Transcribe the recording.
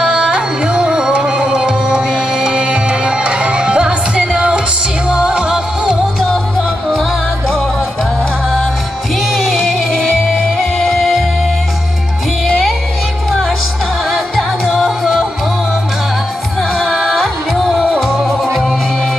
Люби. Па се научило лудото младо да пие, пие и плаща да много мома залюби.